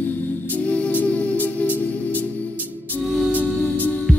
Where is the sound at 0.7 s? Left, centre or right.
Left.